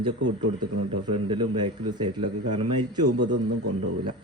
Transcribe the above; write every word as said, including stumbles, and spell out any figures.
ഇതൊക്കെ വിട്ടു കൊടുത്തിക്കണം കേട്ടോ, ഫ്രണ്ടിലും ബാക്കിലും സൈഡിലൊക്കെ. കാരണം മരിച്ചു പോകുമ്പോൾ ഇതൊന്നും കൊണ്ടുപോകില്ല.